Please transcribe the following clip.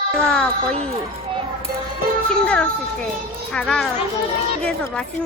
제가 거의 힘들었을 때 잘하라고 여기에서 맛있는.